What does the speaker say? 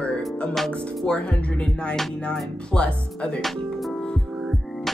Amongst 499 plus other people.